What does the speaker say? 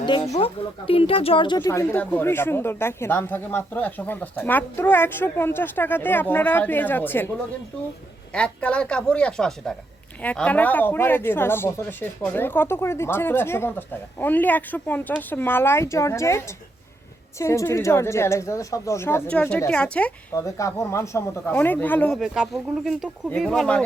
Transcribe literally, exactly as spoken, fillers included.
দেখবো তিনটা জর্জেটই কিন্তু খুবই সুন্দর, দেখেন। দাম থাকে মাত্র একশো পঞ্চাশ টাকা। মাত্র একশো পঞ্চাশ টাকাতে আপনারা পেয়ে যাচ্ছেন। এগুলো কিন্তু এক কালার কাপড়ই একশো আশি টাকা। এক কালার কাপড়ই একশো আশি। বছরের শেষ পর্যায়ে কত করে দিচ্ছেন? মাত্র একশো পঞ্চাশ টাকা। অনলি একশো পঞ্চাশ। মালাই georgette, century georgette, Alex georgette, সব জর্জেট সব জর্জেটই আছে। তবে কাপড় মানসম্মত কাপড়, অনেক ভালো হবে কাপড়গুলো কিন্তু খুবই ভালো।